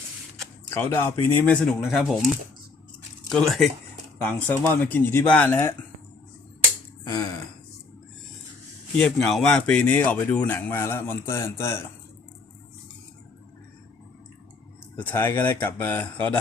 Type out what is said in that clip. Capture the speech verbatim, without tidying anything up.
เขาดาวปีนี้ไม่สนุกนะครับผม ก็เลยสั่งแซลมอนมากินอยู่ที่บ้านนะฮะ อ่า เงียบเหงามากปีนี้ออกไปดูหนังมาแล้ว Monster Hunter สุดท้ายก็ได้กลับมาเขาดาว